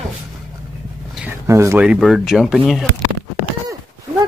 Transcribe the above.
Is Ladybird jumping you?